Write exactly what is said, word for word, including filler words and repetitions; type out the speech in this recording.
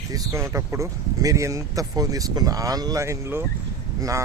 తీసుకునేటప్పుడు మీరు ఎంత ఫోన్ తీసుకున్న ఆన్లైన్లో నా.